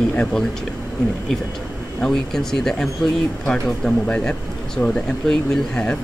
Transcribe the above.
A volunteer in an event. Now we can see the employee part of the mobile app. So the employee will have